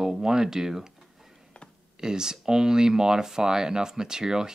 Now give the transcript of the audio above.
What I want to do is only modify enough material.